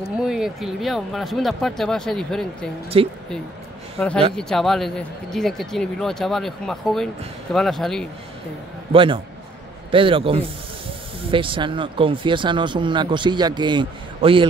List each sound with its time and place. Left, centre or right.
0.2 s speech: centre
2.9 s speech: right
4.0 s speech: centre
8.9 s speech: right